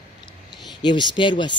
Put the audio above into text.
Eu espero.